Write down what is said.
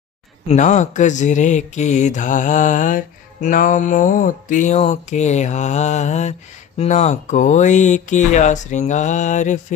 ना कजरे की धार, ना मोतियों के हार, ना कोई किया श्रृंगार।